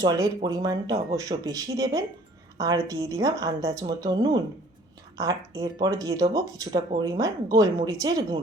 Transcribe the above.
জলের পরিমাণটা অবশ্য বেশি দেবেন। আর দিয়ে দিলাম আন্দাজ মতো নুন। আর এরপর দিয়ে দেবো কিছুটা পরিমাণ গোলমরিচের গুঁড়ো।